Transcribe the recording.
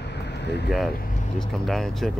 They got it. Just come down and check.